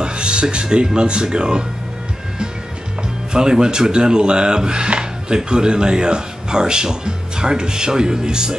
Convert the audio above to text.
6-8 months ago, finally went to a dental lab. They put in a partial. It's hard to show you these things.